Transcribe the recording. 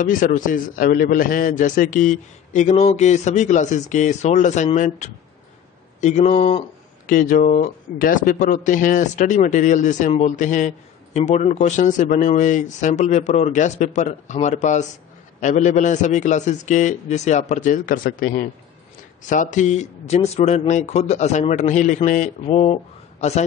सभी services available हैं, जैसे कि इग्नू के सभी क्लासेस के सोल्ड असाइनमेंट, इग्नू के जो गैस पेपर होते हैं, स्टडी मटेरियल जिसे हम बोलते हैं, इंपॉर्टेंट क्वेश्चन से बने हुए सैम्पल पेपर और गैस पेपर हमारे पास अवेलेबल हैं सभी क्लासेस के, जिसे आप परचेज कर सकते हैं। साथ ही जिन स्टूडेंट ने खुद असाइनमेंट नहीं लिखने वो असाइनमेंट।